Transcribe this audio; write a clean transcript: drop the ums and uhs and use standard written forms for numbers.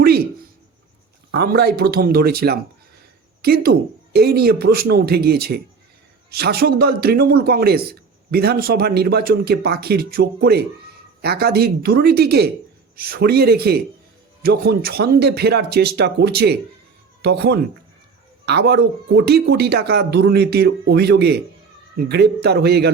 চুরি আমরাই প্রথম ধরেছিলাম। কিন্তু এই নিয়ে প্রশ্ন উঠে গিয়েছে। শাসক দল তৃণমূল কংগ্রেস বিধানসভা নির্বাচনকে পাখির চোখ করে একাধিক দুর্নীতিকে সরিয়ে রেখে যখন ছন্দে ফেরার চেষ্টা করছে, তখন আবারও কোটি কোটি টাকা দুর্নীতির অভিযোগে গ্রেপ্তার হয়ে গেল।